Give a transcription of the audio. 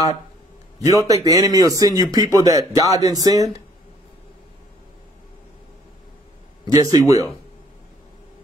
You don't think the enemy will send you people that God didn't send? Yes, he will.